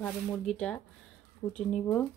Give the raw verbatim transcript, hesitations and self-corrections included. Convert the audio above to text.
ভাবে মুরগিটা কুটে নিব।